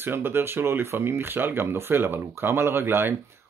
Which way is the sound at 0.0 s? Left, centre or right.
Right.